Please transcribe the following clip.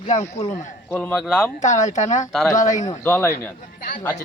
গ্রাম কলমা। কলমা গ্রাম, তারাল থানা, দলা ইউনিয়ন। দলা ইউনিয়ন। আচ্ছা।